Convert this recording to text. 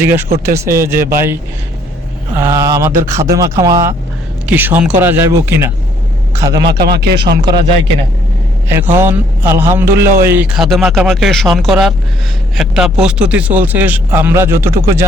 জিজ্ঞেস করতেছে যে ভাই, আমাদের খাদেম আকামা কি সন করা যাইব কিনা, খাদেম আকামাকে সন করা যায় কিনা। এখন আলহামদুলিল্লাহ ওই খাদেম আকামাকে সন করার একটা প্রস্তুতি চলছে। আমরা যতটুকু।